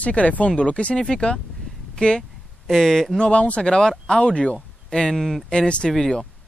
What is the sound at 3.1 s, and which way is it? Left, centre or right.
Speech, left.